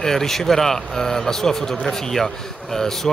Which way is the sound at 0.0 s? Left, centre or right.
Centre.